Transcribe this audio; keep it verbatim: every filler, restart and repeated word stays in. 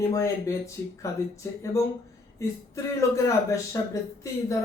বিনিময়ে বেদ শিক্ষা দিচ্ছে এবং স্ত্রী লোকেরা বেশ্যাবৃত্তি দ্বারা।